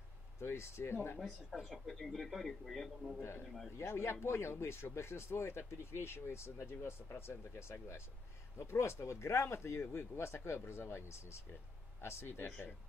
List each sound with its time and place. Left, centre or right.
0.4 s speech: left
1.2 s speech: centre
3.2 s speech: left
3.4 s speech: centre
3.7 s speech: left